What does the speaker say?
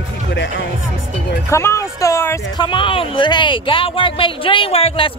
People that own some stores. Come on, stores. Come on. Hey, God work, make dream work. Let's